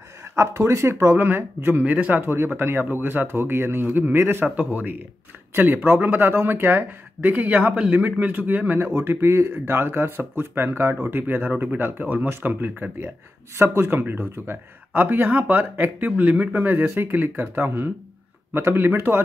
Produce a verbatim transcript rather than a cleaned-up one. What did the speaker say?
अब थोड़ी सी एक प्रॉब्लम है जो मेरे साथ हो रही है, पता नहीं आप लोगों के साथ होगी या नहीं होगी, मेरे साथ तो हो रही है। चलिए प्रॉब्लम बताता हूँ मैं क्या है। देखिए यहाँ पर लिमिट मिल चुकी है, मैंने O T P डालकर सब कुछ PAN card, O T P, Aadhaar O T P डाल के ऑलमोस्ट कंप्लीट कर दिया है, सब कुछ कंप्लीट हो चुका है। अब यहाँ पर एक्टिव लिमिट पे मैं जैसे ही क्लिक करता हूँ, मतलब लिमिट तो आ